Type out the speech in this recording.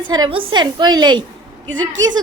ছাড়ে, বুঝছেন? কইলেই কিছু কিছু।